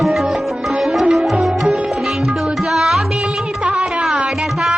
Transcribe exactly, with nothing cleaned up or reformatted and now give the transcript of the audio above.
నిండు జాబిలి తారాడ.